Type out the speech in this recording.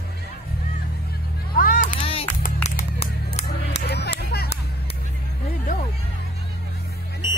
Ah. Depan nampak. Hidup.